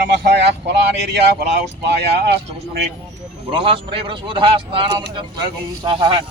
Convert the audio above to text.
నమః. ఫలానీర్యా ఫలాపుష్పాయాశ్చ పుష్పణే బృహస్పతి ప్రసూధాస్థానం చ సహ.